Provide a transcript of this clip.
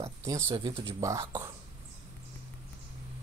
Tá tenso o evento de barco.